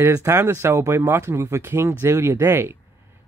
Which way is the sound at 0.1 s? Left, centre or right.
Right.